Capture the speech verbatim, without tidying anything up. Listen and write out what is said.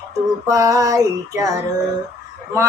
तुपा विचार.